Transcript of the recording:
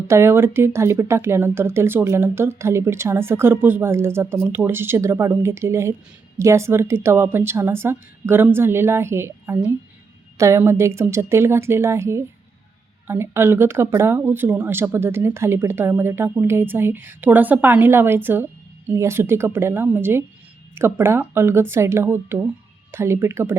तव्यावरती थालीपीठ टाकल्यानंतर, तेल सोडल्यानंतर थालीपीठ छान असं खरपूस भाजलं जातं, म्हणून थोडेसे छिद्र पाडून घेतलेले आहेत. गॅसवरती तवा पण छान असा गरम झालेला आहे आणि तव्यामध्ये एक चमचा तेल घातलेलं आहे आणि अलगद कपडा उचलून अशा पद्धतीने थालीपीठ तव्यामध्ये टाकून घ्यायचं आहे. थोडंसं पाणी लावायचं या सुती कपड्याला, म्हणजे कपडा अलगद साईडला होतो थालीपीठ कपड्या.